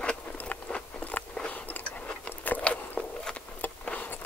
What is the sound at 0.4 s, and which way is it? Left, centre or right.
Biting, left.